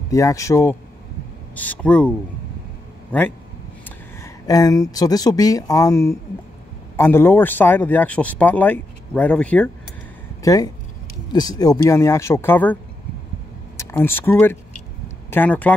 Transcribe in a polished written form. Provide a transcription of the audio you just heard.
The actual screw, right? And so this will be on the lower side of the actual spotlight right over here. Okay, it'll be on the actual cover. Unscrew it counterclockwise.